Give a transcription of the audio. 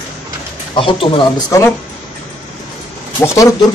هحطه من على السكانر واختار الدرج.